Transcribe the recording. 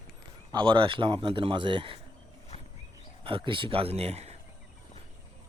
আবারও আসলাম আপনাদের মাঝে কৃষিকাজ নিয়ে।